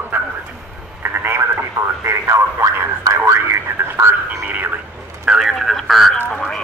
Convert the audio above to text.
In the name of the people of the state of California, I order you to disperse immediately. Failure to disperse will mean